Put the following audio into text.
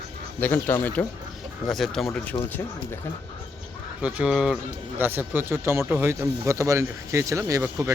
দেখেন টমেটো, গাছের টমেটো ঝুলছে, দেখেন প্রচুর গাছে প্রচুর টমেটো হয়ে গতবার খেয়েছিলাম, এবার খুব।